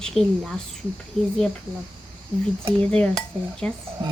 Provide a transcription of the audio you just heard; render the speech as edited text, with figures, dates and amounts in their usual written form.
Gelirler, sürpriz yapalım. Videoyu da göstereceğiz.